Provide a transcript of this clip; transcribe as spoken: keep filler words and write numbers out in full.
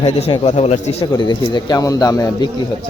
ভাইদের সঙ্গে কথা বলার চেষ্টা করি, দেখি যে কেমন দামে বিক্রি হচ্ছে।